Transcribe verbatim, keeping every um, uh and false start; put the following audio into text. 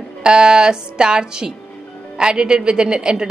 uh, starchy. Edited with an introduction.